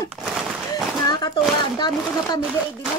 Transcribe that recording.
Nakakatuwa. Ang dami ko na pamilya. Eh, di na.